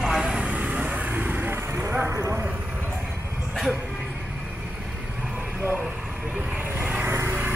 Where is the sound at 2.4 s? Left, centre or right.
Right.